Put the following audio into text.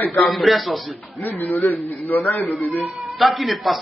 Délivrer un sorcier. Tant qu'il ne passe